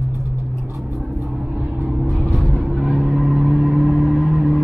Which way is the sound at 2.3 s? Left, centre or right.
Centre.